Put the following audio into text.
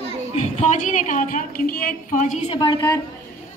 फौजी ने कहा था, क्योंकि एक फौजी से बढ़कर।